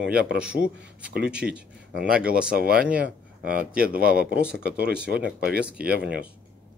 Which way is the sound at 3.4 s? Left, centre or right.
Right.